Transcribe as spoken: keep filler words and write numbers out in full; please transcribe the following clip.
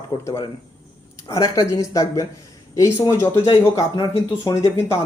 করতে পারেন। আর একটা জিনিস দেখবেন, এই সময় যত যাই হোক আপনার কিন্তু শনিদেব কিন্তু।